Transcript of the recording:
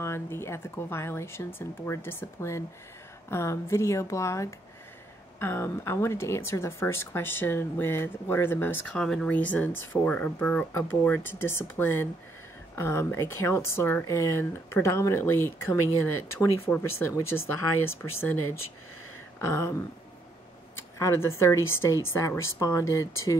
On the ethical violations and board discipline video blog. I wanted to answer the first question with what are the most common reasons for a board to discipline a counselor, and predominantly coming in at 24%, which is the highest percentage out of the 30 states that responded to